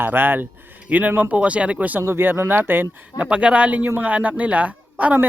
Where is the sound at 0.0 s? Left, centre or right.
Right.